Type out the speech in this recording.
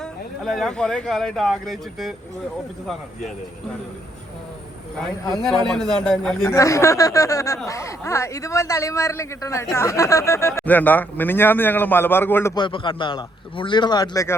അല്ല, ഞാൻ കുറെ കാലമായിട്ട് ആഗ്രഹിച്ചിട്ട് ഒപ്പിച്ച സാധനമാണ്. അങ്ങനെ ഇതുപോലത്തെ അളിയന്മാരെല്ലാം കിട്ടണം കേട്ടോ. ഇത് കണ്ടാ, മിനിഞ്ഞാന്ന് ഞങ്ങൾ മലബാർ ഗോൾഡ് പോയപ്പോ കണ്ട ആളാ. പുള്ളിയുടെ നാട്ടിലേക്കാണ്.